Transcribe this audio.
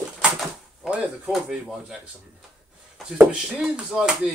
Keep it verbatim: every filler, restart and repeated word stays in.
Oh yeah, the cord rewind's excellent. Tis machines like these.